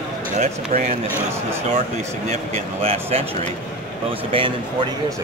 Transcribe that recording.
Now that's a brand that was historically significant in the last century, but was abandoned 40 years ago.